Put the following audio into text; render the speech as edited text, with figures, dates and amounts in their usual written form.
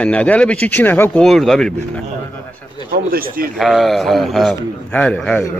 Nədir? Elə bil ki, iki nəfər qoyur da bir-birinə. Hamı da istəyir. Hə. Həri.